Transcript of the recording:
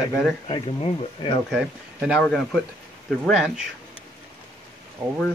That better? I can move it. Yeah. Okay. And now we're going to put the wrench over.